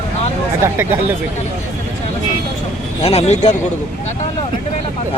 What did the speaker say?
అది అట్ట గాల్లో పెట్టి. చాలా సంతోషం. మీకు కాదు గొడుగు. గతంలో 2014.